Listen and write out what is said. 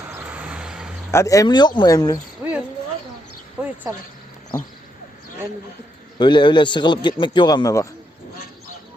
Hadi Emli yok mu Emli? Buyur. Buyur çabuk. Öyle öyle sıkılıp gitmek yok ama bak.